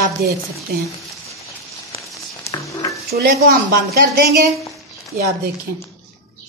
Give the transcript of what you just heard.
आप देख सकते हैं। चूल्हे को हम बंद कर देंगे। ये आप देखें।